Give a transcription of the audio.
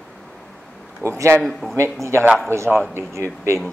Ou bizin met li dan laprezans de Die, beni.